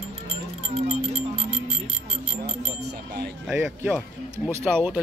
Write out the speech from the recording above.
Aí aqui, ó. Vou mostrar outra.